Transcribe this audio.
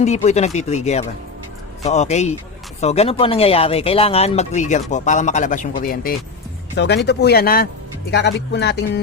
Hindi po ito nagtitrigger. So okay. So ganun po nangyayari. Kailangan mag-trigger po para makalabas yung kuryente. So ganito po yan ha. Ikakabit po natin.